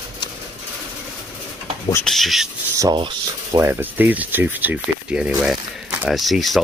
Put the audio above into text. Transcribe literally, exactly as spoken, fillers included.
Worcestershire sauce flavours. These are two for two fifty anyway. Uh, sea salt.